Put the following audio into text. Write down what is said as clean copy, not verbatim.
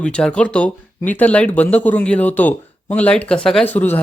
विचार करतो, मी तर लाईट बंद करून गेलो होतो, मग लाईट कसा काय सुरू झाला?